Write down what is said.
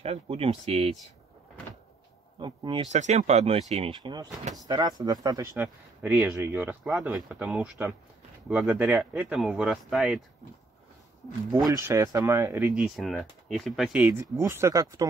Сейчас будем сеять. Ну, не совсем по одной семечке, но стараться достаточно реже ее раскладывать, потому что благодаря этому вырастает большая сама редисина. Если посеять густо, как в том